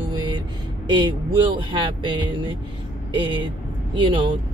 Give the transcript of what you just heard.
It. It will happen. It, you know.